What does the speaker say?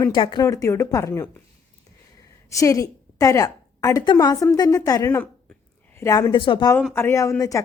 ചക്രവർത്തിയോട് പറഞ്ഞു. ശരി, തരാം. അടുത്ത മാസം തന്നെ തരണം. രാമന്റെ സ്വഭാവം അറിയാവുന്ന